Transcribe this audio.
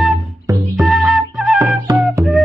(no speech)